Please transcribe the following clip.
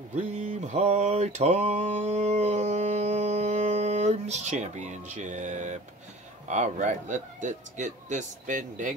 Dream High Times Championship. Alright, let's get this spinning.